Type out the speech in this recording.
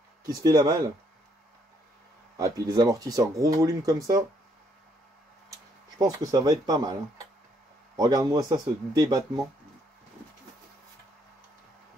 Qui se fait la malle. Ah, puis les amortisseurs gros volume comme ça, je pense que ça va être pas mal. Hein. Regarde-moi ça, ce débattement.